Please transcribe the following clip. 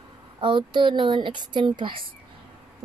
Outer dengan Extend Plus.